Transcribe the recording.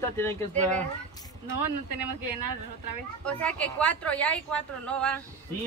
Tienen que esperar. No, no tenemos que llenarlos otra vez. O sea que 4 ya y 4 no va. Sí.